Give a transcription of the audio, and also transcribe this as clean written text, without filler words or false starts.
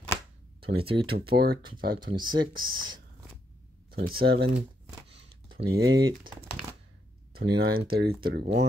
23, 24, 25, 26, 27, 28, 29, 30, 31.